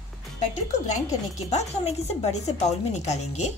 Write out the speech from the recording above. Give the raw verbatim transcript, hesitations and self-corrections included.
Batter को grind करने के बाद हम एक इसे बड़े से बाउल में निकालेंगे।